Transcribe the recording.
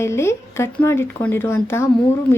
ಇಲ್ಲಿ ಕಟ್ ಮಾಡಿಟ್ಕೊಂಡಿರುವಂತಹ 3.